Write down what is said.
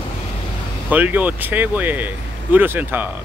벌교 최고의 의료센터.